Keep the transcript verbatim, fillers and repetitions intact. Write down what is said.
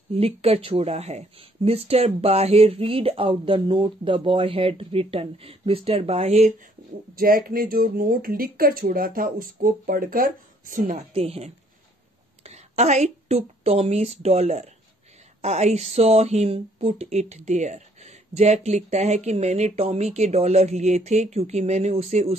लिखकर छोड़ा है। Mister Baher read out the note the boy had written. Mister Baher Jack ने जो नोट लिखकर छोड़ा था उसको पढ़कर सुनाते हैं। I took Tommy's dollar, I saw him put it there. Jack लिखता है कि मैंने टॉमी के डॉलर लिए थे क्योंकि मैंने उसे उस।